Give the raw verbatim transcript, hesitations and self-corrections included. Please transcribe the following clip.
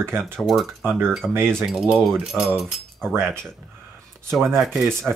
To work under amazing load of a ratchet. So in that case, I